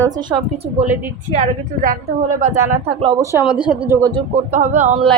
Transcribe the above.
সব কিছু বলে দিচ্ছি। আরও কিছু জানতে হলে বা জানার থাকলে অবশ্যই আমাদের সাথে যোগাযোগ করতে হবে অনলাইন।